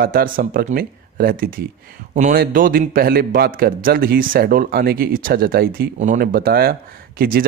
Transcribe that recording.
लगातार संपर्क में रहती थी। उन्होंने 2 दिन पहले बात कर जल्द ही शहडोल आने की इच्छा जताई थी। उन्होंने बताया कि जीजा।